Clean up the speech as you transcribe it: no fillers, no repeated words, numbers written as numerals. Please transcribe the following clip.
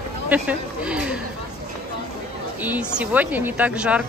И сегодня не так жарко.